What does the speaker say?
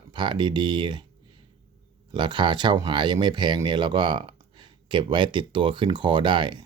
พระดีๆ ราคาเช่าหายังไม่แพงเนี่ยเราก็ เก็บไว้ติดตัวขึ้นคอได้